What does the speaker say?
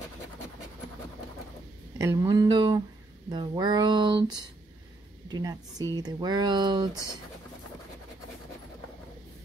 El mundo, the world. I do not see the world.